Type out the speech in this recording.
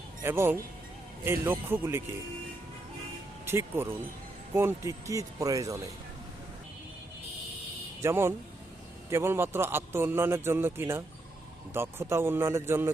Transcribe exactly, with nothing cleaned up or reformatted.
এবং এই লক্ষ্যগুলিকে ঠিক করুন কোনটি কি প্রয়োজনে। যেমন কেবলমাত্র আত্ম উন্নয়নের জন্য কিনা, দক্ষতা উন্নয়নের জন্য।